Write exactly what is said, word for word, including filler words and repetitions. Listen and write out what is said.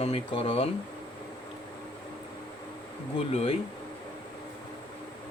সমীকরণ গুলোই।